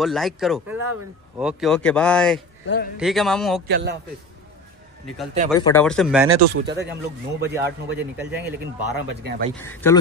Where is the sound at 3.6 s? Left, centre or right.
Right.